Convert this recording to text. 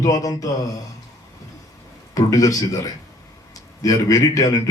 ಆದಂಥ ಪ್ರೊಡ್ಯೂಸರ್ಸ್ ಇದ್ದಾರೆ. They are very talented.